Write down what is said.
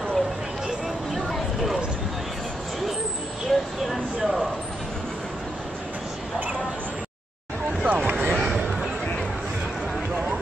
事前にないよう十分に気をつけましょう。